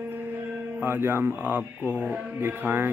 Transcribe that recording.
आज हम आपको दिखाएं।